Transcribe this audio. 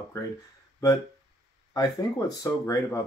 Upgrade. But I think what's so great about